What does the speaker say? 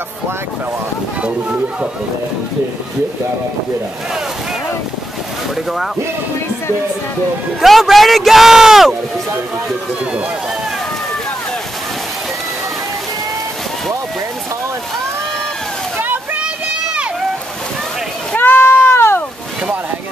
A flag fell off. Notably, a couple of national championships out on the gridiron. Where'd it go out? Go, Brandon, go! Well, Brandon's hauling. Go, Brandon! Go! Come on, hang in.